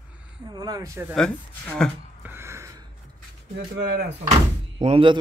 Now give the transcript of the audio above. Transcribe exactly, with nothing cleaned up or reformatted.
Buni ham ishlatamiz. Kuzatib beramiz. Buni ham.